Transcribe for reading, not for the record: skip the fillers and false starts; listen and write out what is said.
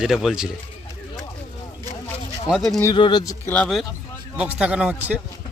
যেটা বলছিলে। আমাদের নিউ রোড ক্লাবের বক্স থাকানো হচ্ছে।